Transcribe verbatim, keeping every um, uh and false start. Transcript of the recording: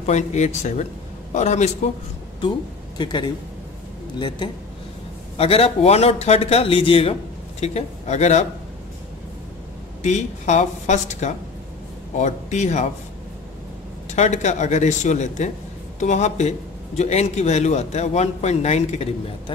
Point eight seven और हम इसको टू के करीब लेते हैं। अगर आप वन और थर्ड का लीजिएगा, ठीक है, अगर आप T half first का और T half third का अगर रेशियो लेते हैं तो वहाँ पे जो एन की वैल्यू आता है one point nine के करीब में आता है।